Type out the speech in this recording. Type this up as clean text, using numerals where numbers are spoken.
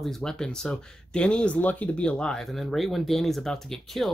these weapons. So Danny is lucky to be alive. And then right when Danny's about to get killed,